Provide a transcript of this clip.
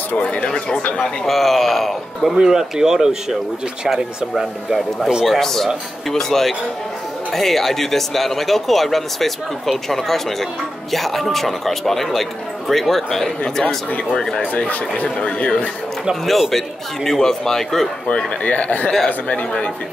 Story. He never told me. Oh. When we were at the auto show, we were just chatting to some random guy with a nice The worst. camera. He was like, hey, I do this and that. And I'm like, oh, cool. I run this Facebook group called Toronto Carspotting. He's like, yeah, I know Toronto Car Spotting. Like, great work, man. That's awesome. The organization. He didn't know you. No, but he knew of my group. Yeah, as many, many people.